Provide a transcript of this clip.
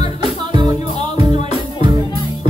Part of the song I want you all to join in for me.